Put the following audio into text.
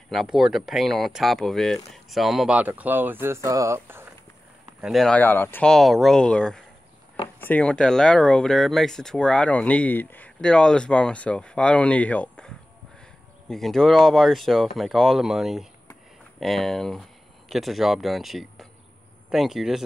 And I poured the paint on top of it. So I'm about to close this up. And then I got a tall roller. See, with that ladder over there, it makes it to where I don't need, I did all this by myself. I don't need help. You can do it all by yourself, make all the money, and get the job done cheap. Thank you. This